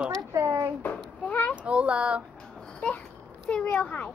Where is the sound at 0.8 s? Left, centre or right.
Left.